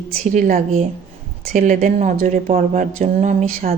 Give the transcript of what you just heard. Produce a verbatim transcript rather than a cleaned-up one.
বিচ্ছিরি লাগে। ছেলেদের নজরে পড়বার জন্য আমি।